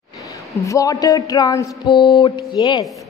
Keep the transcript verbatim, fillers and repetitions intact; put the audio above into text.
Water transport, yes.